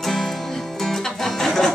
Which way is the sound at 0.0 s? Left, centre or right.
Centre.